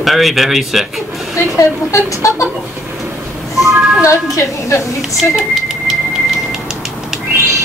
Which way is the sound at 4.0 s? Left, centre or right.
Left.